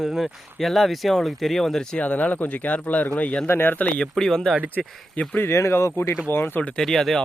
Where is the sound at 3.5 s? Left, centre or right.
Left.